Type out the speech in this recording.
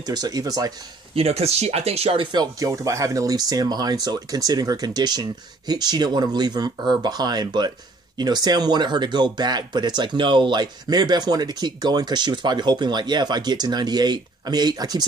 So Eva's like, you know, because I think she already felt guilt about having to leave Sam behind. So considering her condition, she didn't want to leave her behind. But, you know, Sam wanted her to go back, but it's like, no, like Marybeth wanted to keep going because she was probably hoping like, yeah, if I get to 98, I mean, I keep